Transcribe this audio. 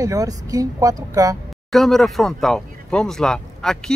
Melhores que em 4K. Câmera frontal, vamos lá. Aqui.